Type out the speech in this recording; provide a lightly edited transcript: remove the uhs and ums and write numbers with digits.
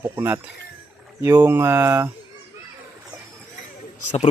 Puknat. Yung sa